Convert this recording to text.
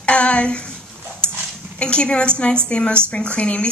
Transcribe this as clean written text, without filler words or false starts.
In keeping with tonight's theme of spring cleaning, we